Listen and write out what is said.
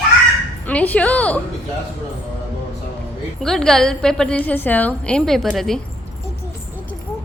Nishu, good girl, paper తీసేసావు. ఏం paper అది?